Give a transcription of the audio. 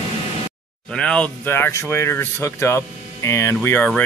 So now the actuator's hooked up and we are ready.